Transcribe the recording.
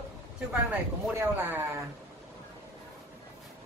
Chiếc vang này có model là.